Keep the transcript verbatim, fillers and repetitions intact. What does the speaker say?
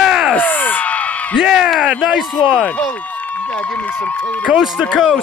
Yes! Yeah, nice one. Coast. You gotta give me some taters. Coast to coast.